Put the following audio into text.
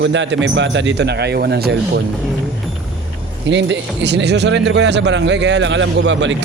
Kung dati may bata dito nakaiwan ng cellphone. Hindi, isusurrender ko yan sa barangay, kaya lang alam ko babalik.